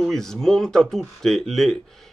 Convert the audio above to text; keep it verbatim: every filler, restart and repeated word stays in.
Lui smonta tutte le